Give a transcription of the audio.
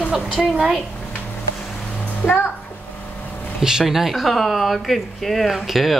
Look too, Nate. No. You show Nate. Oh, good girl. Cool.